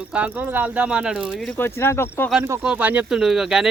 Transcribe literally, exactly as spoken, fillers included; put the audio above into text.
కంకులు కాలుదాం అన్నాడు. వీడికి వచ్చినాక ఒక్కొక్కనికి ఒక్కో పని చెప్తుండు. ఇక గణేష్.